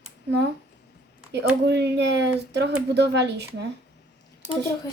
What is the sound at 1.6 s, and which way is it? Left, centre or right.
Speech, right.